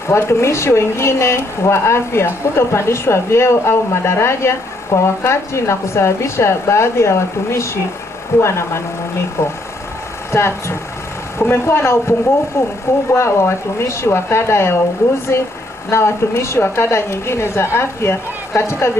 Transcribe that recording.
Watumishi wengine wa afya kutopandishwa vyeo au madaraja kwa wakati na kusababisha baadhi ya watumishi kuwa na manung'uniko. Tatu, kumekuwa na upungufu mkubwa wa watumishi wa kada ya wauguzi na watumishi wa kada nyingine za afya katika.